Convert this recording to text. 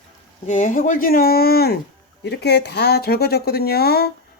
이제 해골지는 이렇게 다 절거졌거든요.